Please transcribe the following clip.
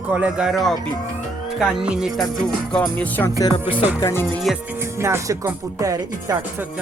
Kolega robi tkaniny tak długo, miesiące robią, są tkaniny, jest nasze komputery i tak co.